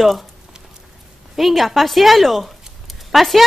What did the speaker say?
Venga, paséalo. Paséalo.